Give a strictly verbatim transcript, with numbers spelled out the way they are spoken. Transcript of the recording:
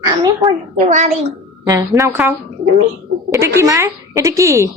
আমি করতে পারি। হ্যাঁ, নাও খাও। এটা কি মা? এটা কি?